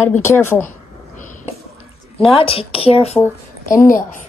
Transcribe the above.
Gotta be careful. Not careful enough.